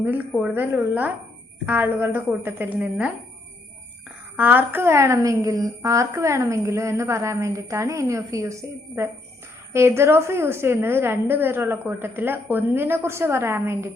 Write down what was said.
മൂന്നിൽ കൂടുതലുള്ള ആളുകളുടെ കൂട്ടത്തിൽ നിന്ന് ആർക്ക് വേണമെങ്കിലും എന്ന് പറയാൻ വേണ്ടിയിട്ടാണ് any of use ചെയ്യുന്നത്. Either of use ചെയ്യുന്നത് രണ്ട് പേരുള്ള കൂട്ടത്തിൽ ഒന്നിനെ കുറിച്ച് പറയാൻ വേണ്ടിയിട്ടാണ്.